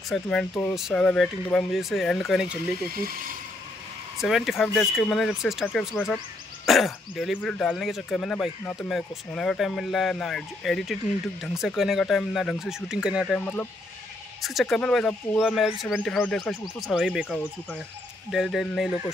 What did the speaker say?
Excitement तो सारा waiting तो भाई मुझे इसे एंड करने की चल रही, क्योंकि 75 डेज़ के मैंने जब से स्टार्ट किया सुबह सब डेली वीडियो डालने के चक्कर में ना भाई, ना तो मेरे को सोने का टाइम मिल रहा है, ना एडिटिंग ढंग से करने का टाइम, ना ढंग से शूटिंग करने का टाइम। मतलब इसके चक्कर में भाई साहब पूरा मेरा जो 75 डेज़ का शूट तो सारा ही बेकार हो चुका है। डेली डेली नई लोकेशन।